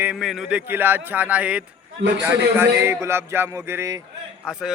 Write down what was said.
Menu देखील आज छान आहेत. या ठिकाणी गुलाबजाम वगैरे असं.